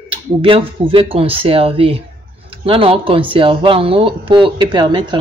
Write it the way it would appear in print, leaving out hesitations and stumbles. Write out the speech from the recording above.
Ou bien vous pouvez conserver. Nga na conserve yango mpo epermettre.